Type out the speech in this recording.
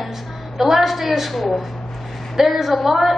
The last day of school. There is a lot